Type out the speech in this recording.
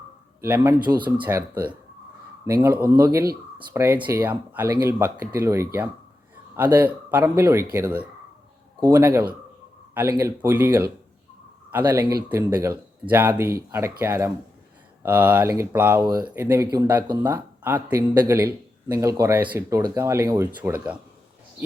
Lemon ജ്യൂസും ചേർത്ത് നിങ്ങൾ ഒന്നുകിൽ സ്പ്രേ ചെയ്യാം, അല്ലെങ്കിൽ ബക്കറ്റിൽ ഒഴിക്കാം. അത് പറമ്പിൽ ഒഴിക്കരുത്. കൂനകൾ അല്ലെങ്കിൽ പൊലികൾ, അതല്ലെങ്കിൽ തിണ്ടുകൾ, ജാതി, അടയ്ക്കാരം അല്ലെങ്കിൽ പ്ലാവ് എന്നിവയ്ക്കുണ്ടാക്കുന്ന ആ തിണ്ടുകളിൽ നിങ്ങൾ കുറേശ്ശെ ഇട്ട് കൊടുക്കാം, അല്ലെങ്കിൽ ഒഴിച്ചു കൊടുക്കാം.